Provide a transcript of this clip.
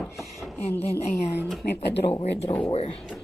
And then, ayan, may pa-drawer-drawer.